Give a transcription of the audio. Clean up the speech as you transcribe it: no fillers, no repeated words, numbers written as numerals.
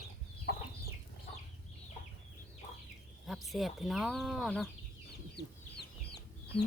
รับเสียบที่เนาะเนาะ